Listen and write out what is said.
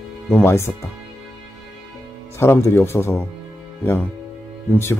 너무 맛있었다. 사람들이 없어서 그냥 눈치.